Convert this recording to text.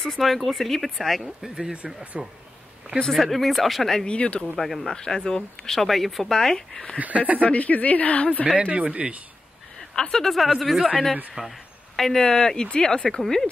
Justus neue große Liebe zeigen. Welches denn? Achso. Justus hat übrigens auch schon ein Video drüber gemacht. Also schau bei ihm vorbei, falls du es noch nicht gesehen haben solltest. Mandy und ich. Achso, das war sowieso eine Idee aus der Community.